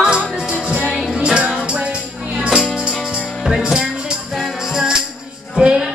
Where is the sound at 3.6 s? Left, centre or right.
Right.